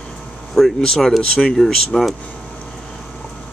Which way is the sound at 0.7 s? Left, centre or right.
Centre.